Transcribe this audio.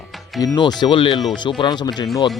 ఎన్నో శివలీలలు, శివపురాణం సంబంధించిన ఎన్నో.